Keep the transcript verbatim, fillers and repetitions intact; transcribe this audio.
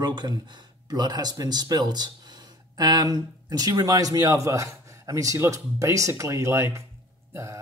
Broken, blood has been spilt. Um, and she reminds me of, uh, I mean, she looks basically like uh,